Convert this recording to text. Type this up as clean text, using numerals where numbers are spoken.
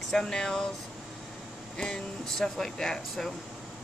Thumbnails and stuff like that. So.